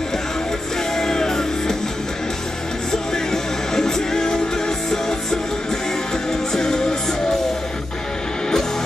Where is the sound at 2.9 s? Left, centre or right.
Centre.